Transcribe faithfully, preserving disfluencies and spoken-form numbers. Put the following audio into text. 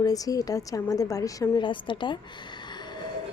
করেছি। এটা হচ্ছে আমাদের বাড়ির সামনে রাস্তাটা।